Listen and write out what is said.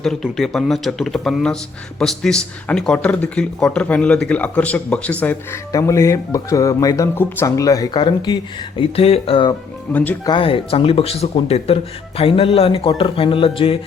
तृतीय 50, चतुर्थ 50, 35 आणि क्वार्टर फायनलला देखील आकर्षक बक्षीस आहेत. त्यामुळे हे मैदान खूप चांगलं आहे, कारण की इथे म्हणजे काय आहे, चांगली बक्षिसं कोणते आहेत, तर फायनलला आणि क्वार्टर फायनलला जे.